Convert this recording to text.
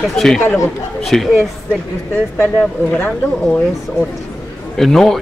Es un decálogo. Sí. ¿Es el que usted está elaborando o es otro? No,